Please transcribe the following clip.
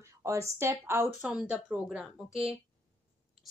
or step out from the program. Okay.